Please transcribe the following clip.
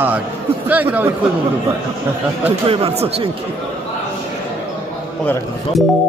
Przegrał i chuj mu w dupę. Dziękuję bardzo, dzięki. Pokaż, jak to wyszło.